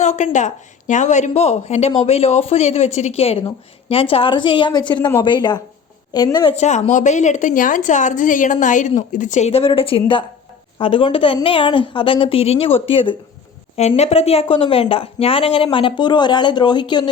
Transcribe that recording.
നോക്കണ്ട, ഞാൻ വരുമ്പോൾ എന്റെ മൊബൈൽ ഓഫ് ചെയ്ത് വെച്ചിരിക്കുകയായിരുന്നു. ഞാൻ ചാർജ് ചെയ്യാൻ വെച്ചിരുന്ന മൊബൈലാ. എന്ന് വെച്ചാൽ മൊബൈലെടുത്ത് ഞാൻ ചാർജ് ചെയ്യണമെന്നായിരുന്നു ഇത് ചെയ്തവരുടെ ചിന്ത. അതുകൊണ്ട് തന്നെയാണ് അതങ്ങ് തിരിഞ്ഞു കൊത്തിയത്. എന്നെ പ്രതിയാക്കൊന്നും വേണ്ട. ഞാനങ്ങനെ മനഃപൂർവ്വം ഒരാളെ ദ്രോഹിക്കൊന്നും.